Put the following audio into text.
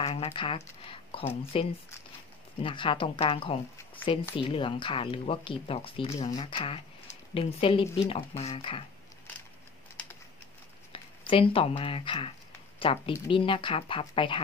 างนะคะ ของเส้น นะคะ ตรงกลางของเส้นสีเหลืองค่ะ หรือว่ากลีบดอกสีเหลืองนะคะ ดึงเส้นริบบิ้นออกมาค่ะ เส้นต่อมาค่ะ จับริบบิ้นนะคะ พับไปทาง